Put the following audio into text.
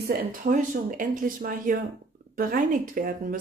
Enttäuschungen endlich mal hier bereinigt werden müssen.